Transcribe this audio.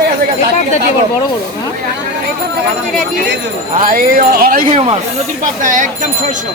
এই পাবদাটি আবার বড় বড় না? এই অড়াই খাইও মাছ। নদীর পাবদা একদম 600।